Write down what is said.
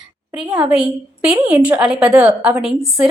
பிரியாவை பிரி என்று அழைப்பது அவனின் சிறு.